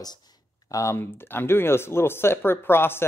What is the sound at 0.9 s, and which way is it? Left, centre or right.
Speech, left.